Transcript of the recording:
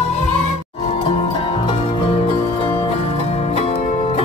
(no speech)